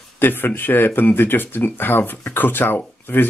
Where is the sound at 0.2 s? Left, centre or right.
Left.